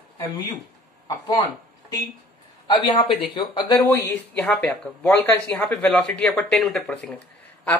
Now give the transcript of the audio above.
mu upon t। अब यहाँ पे देखियो, अगर वो यहाँ पे आपका बॉल का यहाँ पे वेलोसिटी आपका 10 मीटर पर सेकंड।